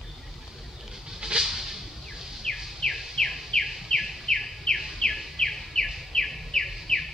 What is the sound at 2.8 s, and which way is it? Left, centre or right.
Chirp, centre.